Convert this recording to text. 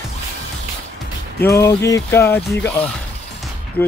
여기까지가 그.